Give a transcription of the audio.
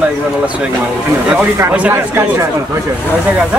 एकजनालाई सहयोग माग्नु।